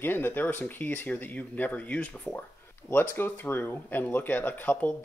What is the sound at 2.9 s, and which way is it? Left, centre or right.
Speech, left.